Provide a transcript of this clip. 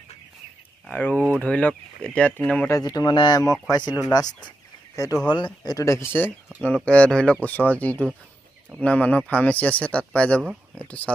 আৰু ধৰি লওক এতিয়া 3 নম্বৰতে যিটো মানে মই খুৱাইছিলোঁ লাষ্ট, সেইটো হ'ল এইটো দেখিছে আপোনালোকে, ধৰি লওক ওচৰৰ যিটো আপোনাৰ মানুহৰ ফাৰ্মাচী আছে তাত পাই যাব এইটো।